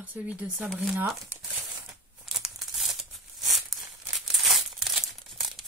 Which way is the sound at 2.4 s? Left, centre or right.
Centre.